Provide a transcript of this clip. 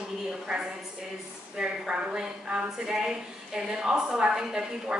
Media presence is very prevalent today. And then also I think that people are